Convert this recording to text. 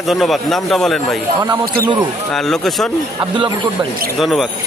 ধন্যবাদ। নামটা বলেন ভাই। আমার নাম হচ্ছে নুরু। আর লোকেশন? আব্দুল্লাহপুর কোটবাড়ি। ধন্যবাদ।